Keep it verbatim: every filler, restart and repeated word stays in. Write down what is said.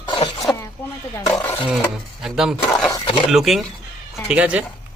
হ্যাঁ, কমে তো যাবে। হুম, একদম গুড লুকিং, ঠিক আছে।